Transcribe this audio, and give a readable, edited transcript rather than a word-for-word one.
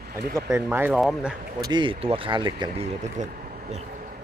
อันนี้ก็เป็นไม้ล้อมนะ body ตัวคานเหล็กอย่างดีเลยเพื่อนๆเนี่ย